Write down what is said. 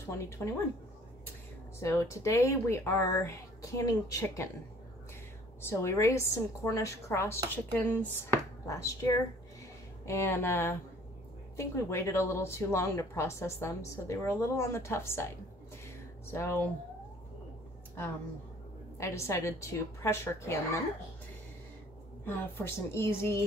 2021. So today we are canning chicken. So we raised some Cornish cross chickens last year, and I think we waited a little too long to process them, so they were a little on the tough side. So I decided to pressure can them for some easy